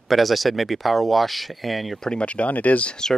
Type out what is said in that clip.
But as I said, maybe power wash and you're pretty much done. It is